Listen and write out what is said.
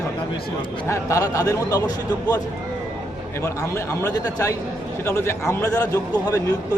হ্যাঁ, তারা তাদের মধ্যে অবশ্যই যোগ্য আছে। এবার আমরা যেটা চাই সেটা হলো যে আমরা যারা যোগ্যভাবে নিযুক্ত।